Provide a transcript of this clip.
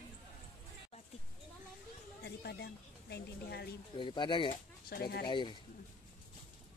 Batik dari Padang, landing di Halim. Dari Padang ya? Batik Sore hari. Air.